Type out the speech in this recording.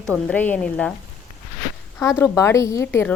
ತೊಂದರೆ ಏನಿಲ್ಲ. ಆದರೂ ಬಾಡಿ ಹೀಟ್.